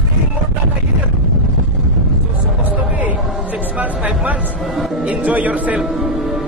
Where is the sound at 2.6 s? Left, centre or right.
Right.